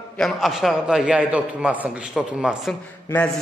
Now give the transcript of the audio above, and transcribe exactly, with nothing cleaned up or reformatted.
Yəni aşağıda yayda oturmaq üçün, qışda oturmaq üçün məclis.